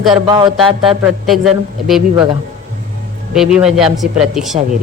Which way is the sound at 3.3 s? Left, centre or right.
Centre.